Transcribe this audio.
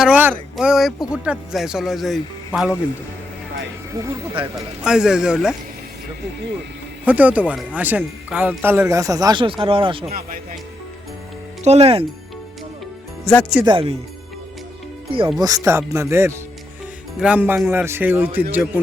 আর ওই ওই পুকুরটা যাই চলো, যে ভালো কিন্তু। পুকুর কোথায় পেলাম? ওই যে ওইলা। পুকুর হতে হতে পারে। আসেন, তালের গাছ আছে, আসো সারোয়ার আসো। চলেন, যাচ্ছি তো আমি। কি অবস্থা আপনাদের, গ্রাম বাংলার সেই ঐতিহ্যপূর্ণ।